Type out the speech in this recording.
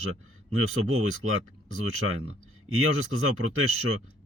Ну і особовий склад, звичайно. І я вже сказав про те, що.